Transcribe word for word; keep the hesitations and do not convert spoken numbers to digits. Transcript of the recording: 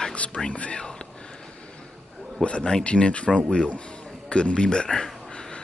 Springfield with a nineteen inch front wheel. Couldn't be better.